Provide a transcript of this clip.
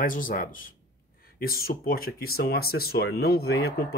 Mais usados. Esse suporte aqui são um acessório, não vem acompanhado.